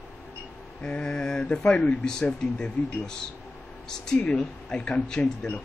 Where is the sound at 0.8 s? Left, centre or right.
Centre.